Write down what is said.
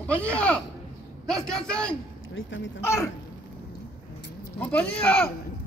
Compañía, descansen. Ar. Compañía.